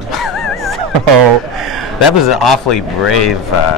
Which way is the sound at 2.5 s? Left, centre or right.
Left.